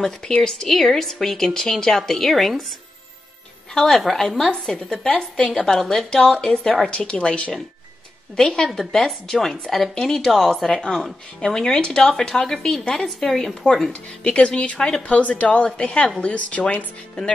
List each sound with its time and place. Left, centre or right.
0.3 s speech: centre
3.7 s speech: centre; by 7.5 s left
8.4 s a woman's voice: centre
14.2 s speech: left